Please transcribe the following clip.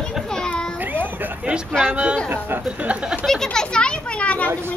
Here's Grandma. Because I saw you were not at the window.